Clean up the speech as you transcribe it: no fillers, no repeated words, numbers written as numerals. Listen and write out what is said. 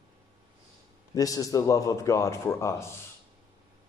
This is the love of God for us.